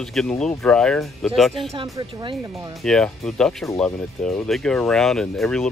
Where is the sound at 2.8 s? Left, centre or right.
Centre.